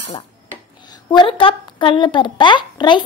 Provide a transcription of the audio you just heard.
1 cup கடலைப்பருப்பை try.